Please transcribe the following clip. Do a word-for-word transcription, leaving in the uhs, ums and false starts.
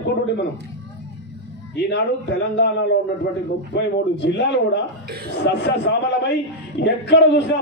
మనం ఈనాడు తెలంగాణలో ఉన్నటువంటి ముప్పై మూడు జిల్లాలు కూడా సస్యశ్యామలమై ఎక్కడ చూసినా.